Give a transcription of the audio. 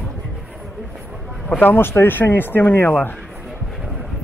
Потому что еще не стемнело.